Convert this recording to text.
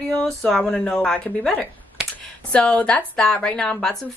So I want to know how I can be better. So that's that. Right now I'm about to